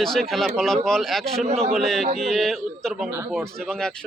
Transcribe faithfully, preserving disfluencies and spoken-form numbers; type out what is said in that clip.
এসে খেলা ফলাফল এক শূন্য গোলে এগিয়ে উত্তরবঙ্গ স্পোর্টস এবং এক।